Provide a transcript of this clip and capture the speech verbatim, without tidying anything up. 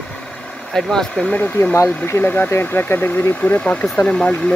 Advance payment होती है, माल बिल्टी लगाते हैं ट्रक के ज़रिए पूरे पाकिस्तान में माल।